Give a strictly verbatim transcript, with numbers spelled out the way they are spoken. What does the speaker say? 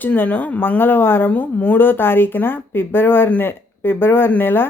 వచ్చిందను మంగళవారము మూడో తారీఖున ఫిబ్రవరి నె ఫిబ్రవరి నెల.